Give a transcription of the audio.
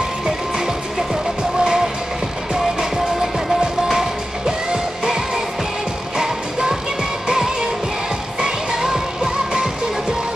出口の近所の You can't escape. 覚悟決めて。 You can't say no. 私の情。